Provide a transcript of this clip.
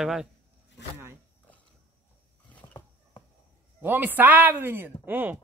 Vai. O homem sabe, menino. Um.